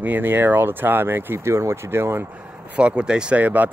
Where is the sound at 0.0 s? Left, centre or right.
Right.